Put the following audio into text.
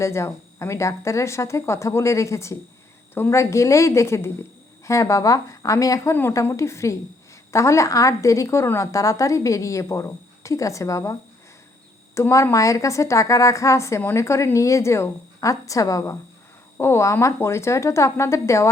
যাও, আমি ডাক্তারের সাথে কথা বলে রেখেছি, তোমরা গেলেই দেখে দিবে। হ্যাঁ বাবা, আমি এখন মোটামুটি ফ্রি। তাহলে আর দেরি করো না, তাড়াতাড়ি বেরিয়ে পড়ো। ঠিক আছে বাবা। তোমার মায়ের কাছে টাকা রাখা আছে, মনে করে নিয়ে যেও। আচ্ছা বাবা। ও, আমার পরিচয়টা তো আপনাদের দেওয়া।